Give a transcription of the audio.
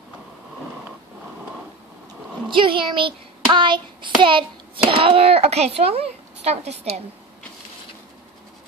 Did you hear me? I said flower. Okay, so I'm going to start with the stem.